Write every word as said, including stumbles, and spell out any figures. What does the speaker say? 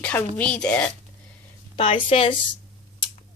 Can read it, but it says.